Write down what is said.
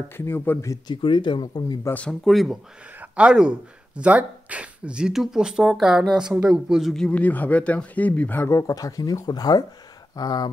খিনিৰ ওপৰত ভিত্তি কৰি তেওঁলোকক নিৰ্বাচন কৰিব। আৰু যাক যিটো পষ্টৰ কাৰণে আচলতে উপযোগী বুলি ভাবে, তেওঁ সেই বিভাগৰ কথাখিনি সোধাৰ।